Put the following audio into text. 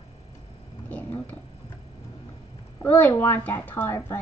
Yeah, no I really want that tar, but.